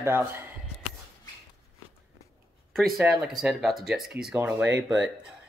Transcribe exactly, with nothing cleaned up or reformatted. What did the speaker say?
About pretty sad, like I said, about the jet skis going away, but